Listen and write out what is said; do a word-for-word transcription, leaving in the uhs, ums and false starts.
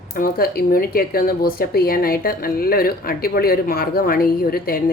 നമുക്ക് ഇമ്മ്യൂണിറ്റിയൊക്കെ ഒന്ന് ബൂസ്റ്റപ്പ് ചെയ്യാനായിട്ട് നല്ലൊരു അടിപൊളി ഒരു മാർഗ്ഗമാണ് ഈ ഒരു തേൻ.